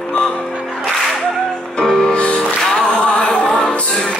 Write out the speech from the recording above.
Mum. Now I want to.